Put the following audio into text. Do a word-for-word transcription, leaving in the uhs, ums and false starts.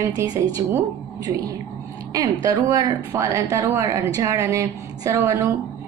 પ્રેમથી સિંચવું જોઈએ. એમ તરુવર, ફળ, તરુવર અને ઝાડ અને સરોવરનું.